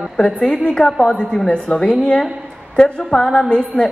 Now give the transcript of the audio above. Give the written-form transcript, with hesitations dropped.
Predsednika Pozitivne Slovenije ter župana Mestne